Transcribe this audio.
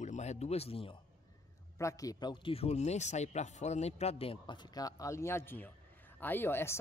Mas é duas linhas, ó. Pra quê? Pra o tijolo nem sair pra fora nem pra dentro, pra ficar alinhadinho, ó. Aí, ó,